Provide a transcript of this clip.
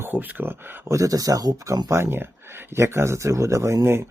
Верховського. Вот эта вся гоп-компанія, яка за 3 года війни.